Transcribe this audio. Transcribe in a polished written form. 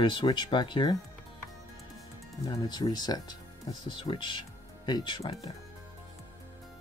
A switch back here, and then it's reset. That's the switch H right there.